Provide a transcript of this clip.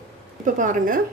இப்போ பாருங்கள்,